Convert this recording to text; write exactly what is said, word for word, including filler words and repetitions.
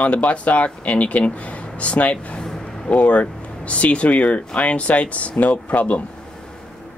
On the buttstock, and you can snipe or see through your iron sights, no problem.